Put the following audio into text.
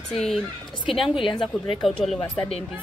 Skin yangu ilianza ku break out all of a sudden this.